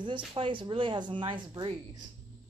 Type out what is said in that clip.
This place really has a nice breeze.